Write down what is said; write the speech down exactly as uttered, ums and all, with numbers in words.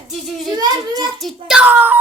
Bir ver, bir ver.